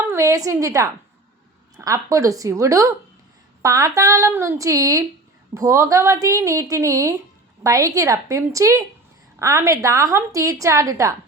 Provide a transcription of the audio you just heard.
వేసిందిట. అప్పుడు శివుడు పాతాళం నుంచి భోగవతి నీటిని పైకి రప్పించి ఆమె దాహం తీర్చాడుట.